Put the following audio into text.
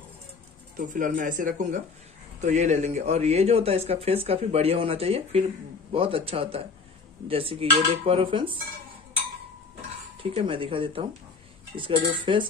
तो फिलहाल मैं ऐसे रखूंगा। तो ये ले लेंगे। और ये जो होता है इसका फेस काफ़ी बढ़िया होना चाहिए, फिर बहुत अच्छा होता है। जैसे कि ये देख पा रहे हो फ्रेंड्स, ठीक है, मैं दिखा देता हूँ इसका जो फेस।